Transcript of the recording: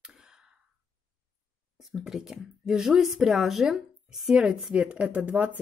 Смотрите, вяжу из пряжи. Серый цвет это 20.